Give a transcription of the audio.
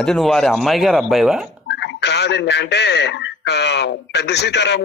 అంటే నువ్వు వారి అమ్మాయి గారు అబ్బాయివా? కాదండి, అంటే పెద్ద సీతారాం.